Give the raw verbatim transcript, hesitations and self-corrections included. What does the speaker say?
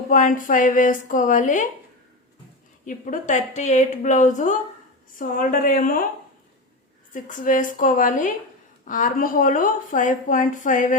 Point five వేసుకోవాలి. ఇప్పుడు thirty eight blouse shoulder ఏమో సిక్స్ వేసుకోవాలి. Arm hole five point five.